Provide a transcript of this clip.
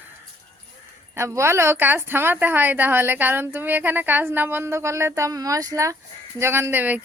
বলো, কাজ থামাতে হয় তাহলে, কারণ তুমি এখানে কাজ না বন্ধ করলে তো মশলা যোগান দেবে।